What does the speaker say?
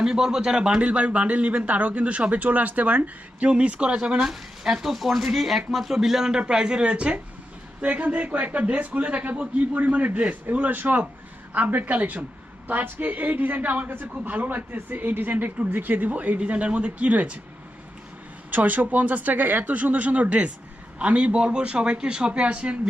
আমি বলবো যারা bundle by bundle নেবেন তারাও কিন্তু শপে চলে আসতে পারেন, কেউ মিস করা যাবে না। এত কোয়ান্টিটি একমাত্র বিল্লাল এন্টারপ্রাইজে রয়েছে। তো এখান থেকে কয়েকটা ড্রেস খুলে দেখাবো কি পরিমাণে ড্রেস, এগুলো সব আপডেট কালেকশন। তো আজকে এই ডিজাইনটা আমার কাছে খুব ভালো লাগতেছে, এই ডিজাইনটা একটু দেখিয়ে দিব। এই ডিজাইনটার মধ্যে কি রয়েছে। 650 টাকায় এত সুন্দর সুন্দর ড্রেস। আমি বলবো সবাইকে শপে আসেন।